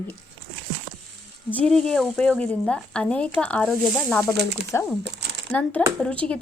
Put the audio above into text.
ಜೀರಿಗೆಯ ಉಪಯೋಗದಿಂದ ಅನೇಕ ಆರೋಗ್ಯದ ಲಾಭಗಳು ಸಹ ಉಂಟು. ನಂತರ ರುಚಿಗೆ.